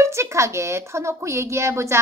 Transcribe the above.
솔직하게 터놓고 얘기해보자.